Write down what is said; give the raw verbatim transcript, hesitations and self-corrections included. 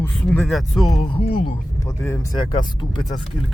Усунення цього гулу. Подивимося, яка ступиця скільки.